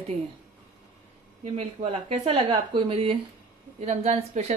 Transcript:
हैं। ये मिल्क वाला कैसा लगा आपको मेरी ये रमज़ान स्पेशल?